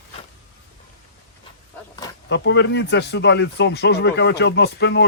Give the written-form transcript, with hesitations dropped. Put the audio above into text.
Та поверніться ж сюди лицом, що ж ви, короче, одно спиною.